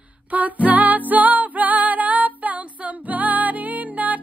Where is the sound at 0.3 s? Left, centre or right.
Right.